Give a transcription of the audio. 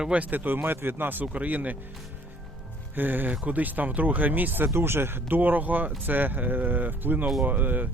Перевезти той мед від нас з України кудись там в друге місце дуже дорого. Це вплинуло.